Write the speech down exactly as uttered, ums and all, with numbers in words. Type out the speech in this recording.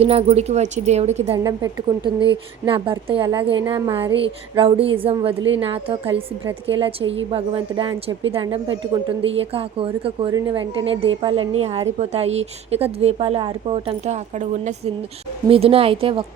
మిథున గుడికి వచ్చి దేవుడికి దండం పెట్టుకుంటుంది. నా భర్త ఎలాగైనా మారి రౌడీయిజం వదిలి నాతో కలిసి బ్రతికేలా చెయ్యి భగవంతుడా అని చెప్పి దండం పెట్టుకుంటుంది. ఇక ఆ కోరిక కోరిన వెంటనే దీపాలన్నీ ఆరిపోతాయి. ఇక ద్వీపాలు ఆరిపోవటంతో అక్కడ ఉన్న మిథున అయితే.